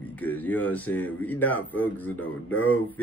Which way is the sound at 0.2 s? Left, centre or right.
Centre.